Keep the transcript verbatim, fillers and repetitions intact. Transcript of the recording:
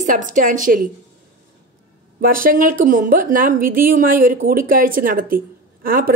Substantially. വർഷങ്ങൾക്ക് മുമ്പ് നാം വിധിയുമായി ഒരു കൂടിക്കാഴ്ച നടത്തി. ആ.